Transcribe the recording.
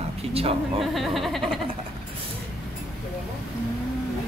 피처.